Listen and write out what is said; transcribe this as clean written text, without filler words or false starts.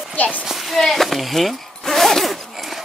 Yes. Mm-hmm.